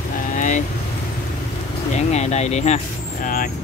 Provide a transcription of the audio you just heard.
Đây, dán ngay đây đi ha. Rồi.